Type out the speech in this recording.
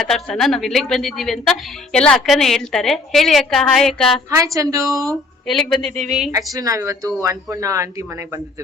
ಮಾತಾಡ್ಸೋಣ. ನಾವ್ ಎಲ್ಲಿಗೆ ಬಂದಿದ್ದೀವಿ ಅಂತ ಎಲ್ಲ ಅಕ್ಕನೇ ಹೇಳ್ತಾರೆ. ಹೇಳಿ ಅಕ್ಕ. ಹಾಯ್ ಅಕ್ಕ. ಹಾಯ್ ಚಂದು. ಎಲ್ಲಿಗೆ ಬಂದಿದ್ದೀವಿ? ಆಕ್ಚುಲಿ ನಾವಿವತ್ತು ಅನ್ನಪೂರ್ಣ ಆಂಟಿ ಮನೆಗೆ ಬಂದಿದ್ದೀವಿ.